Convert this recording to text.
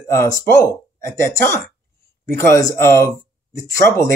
Spohl at that time because of the trouble they